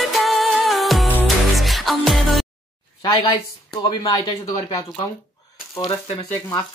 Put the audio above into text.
Hi guys, तो अभी मैं ITI से तो घर पे आ चुका हूँ और रास्ते में से एक मास्क।